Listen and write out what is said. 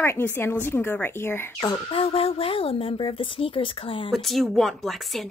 All right, new sandals, you can go right here. Oh, well, well, well, a member of the Sneakers clan. What do you want, Black Sandal?